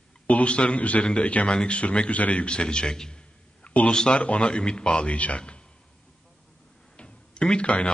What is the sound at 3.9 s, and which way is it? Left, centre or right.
A man's voice, left.